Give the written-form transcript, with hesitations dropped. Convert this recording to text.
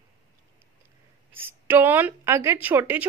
Stone अगर छोटे।